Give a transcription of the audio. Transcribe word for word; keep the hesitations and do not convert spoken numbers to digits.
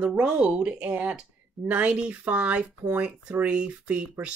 The road at ninety-five point three feet per